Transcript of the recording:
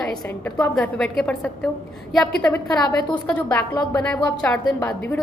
आए सेंटर तो आप घर पे बैठ के पढ़ सकते हो, या आपकी तबीयत खराब है तो उसका जो बैकलॉग बना है वो आप 4 दिन बाद भी वीडियो।